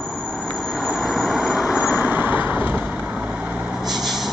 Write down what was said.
(no speech)